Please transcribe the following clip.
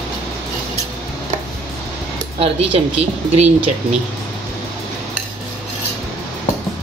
अर्धी चमची ग्रीन चटणी.